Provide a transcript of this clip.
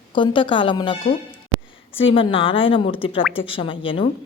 కొంతకాలమునకు Srimannarayanamurthy ప్రత్యక్షమయ్యెను.